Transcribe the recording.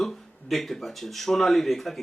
দেখতে পাচ্ছেন, সোনালী রেখা।